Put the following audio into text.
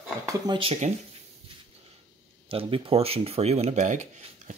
I took my chicken. That'll be portioned for you in a bag. I